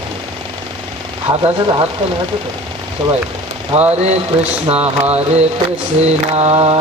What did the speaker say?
হাত আছে তো, হাত তালে আছে তো সবাই। হরে কৃষ্ণ হরে কৃষ্ণ।